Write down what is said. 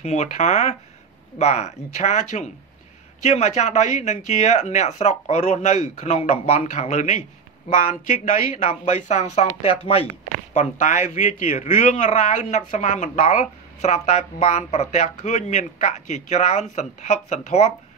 ឈ្មោះថាបាទឆាឈុង ជាម្ចាស់ដីនិងជាអ្នកស្រុករស់នៅក្នុងតំបន់ខាងលើនេះ បានជីកដីដើម្បីសាងសង់ផ្ទះថ្មី ប៉ុន្តែវាជារឿងរ៉ាវនឹកស្មានមិនដល់ ស្រាប់តែបានប្រទះឃើញមានកាក់ជាច្រើនសន្ធឹកសន្ធាប់។